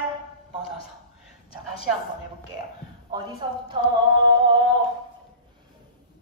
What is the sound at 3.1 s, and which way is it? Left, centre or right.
Speech, centre.